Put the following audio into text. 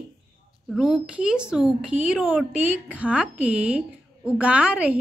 रूखी सूखी रोटी खा के उगा रहे।